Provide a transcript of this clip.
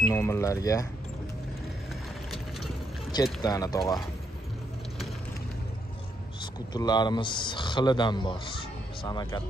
Nomerlarga ketdi ana tog'a. Skuterlarimiz xilidan bor. Samokat.